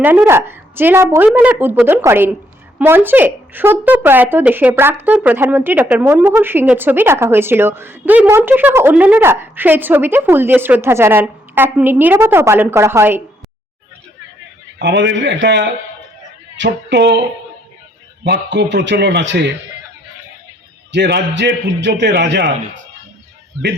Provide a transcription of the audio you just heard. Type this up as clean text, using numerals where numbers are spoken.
অন্যান্যরা জেলা বইমেলার উদ্বোধন করেন। মঞ্চে সদ্য প্রয়াত দেশের প্রাক্তন প্রধানমন্ত্রী ডক্টর মনমোহন সিংয়ের ছবি রাখা হয়েছিল। দুই মন্ত্রী সহ অন্যান্যরা সেই ছবিতে ফুল দিয়ে শ্রদ্ধা জানান। 1 মিনিট নীরবতাও পালন করা হয়। আমাদের একটা ছোট্ট বাক্য প্রচলন আছে যে রাজ্যে পূজ্যতে রাজা।